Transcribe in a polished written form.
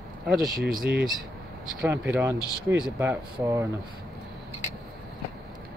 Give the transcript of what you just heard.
I just use these, just clamp it on, just squeeze it back far enough.